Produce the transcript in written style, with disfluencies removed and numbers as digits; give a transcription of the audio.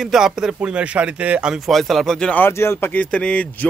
কিন্তু আপনাদের পূর্ণিমার শাড়িতে আমি ফয়সাল আপনাদের জন্য অরিজিনাল পাকিস্তানি।